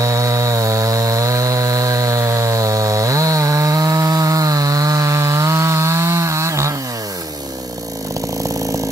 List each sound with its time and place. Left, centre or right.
0.0 s chainsaw: right